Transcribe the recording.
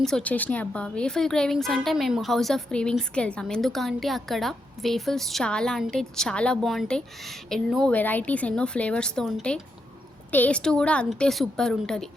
వచ్చేసినాయి అబ్బా. వేఫుల్ క్రేవింగ్స్ అంటే మేము హౌస్ ఆఫ్ క్రేవింగ్స్కి వెళ్తాం. ఎందుకంటే అక్కడ వేఫుల్స్ చాలా అంటే చాలా బాగుంటాయి. ఎన్నో వెరైటీస్, ఎన్నో ఫ్లేవర్స్తో ఉంటాయి. టేస్ట్ కూడా అంతే సూపర్ ఉంటుంది.